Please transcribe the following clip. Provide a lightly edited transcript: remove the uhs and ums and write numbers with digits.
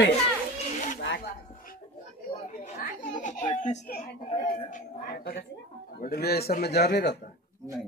बड़े भैया, इस सब में जहर नहीं रहता है? नहीं।